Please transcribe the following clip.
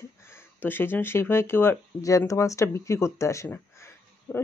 তো সেই জন্য সেইভাবে কেউ আর জ্যান্ত মাছটা বিক্রি করতে আসে না।